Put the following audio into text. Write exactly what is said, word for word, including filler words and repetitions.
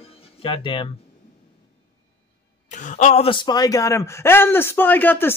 Goddamn. Oh, the spy got him! And the spy got the